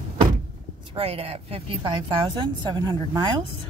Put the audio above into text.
It's right at 55,700 miles.